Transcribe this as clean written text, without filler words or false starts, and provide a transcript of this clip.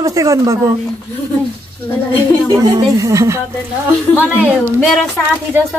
नमस्ते गर्नुभएको। मलाई मेरो साथी जस्तो।